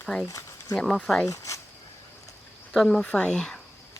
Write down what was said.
ไฟ เนี่ยมะไฟ ต้นมะไฟ